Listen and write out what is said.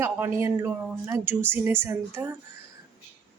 ఆనియన్లో ఉన్న జ్యూసీనెస్ అంతా.